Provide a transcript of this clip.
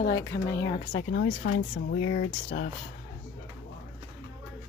I like coming here because I can always find some weird stuff.